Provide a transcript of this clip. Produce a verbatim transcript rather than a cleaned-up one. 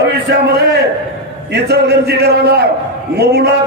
भविष्यामध्ये इचलकरंजीकरांना मुबलक.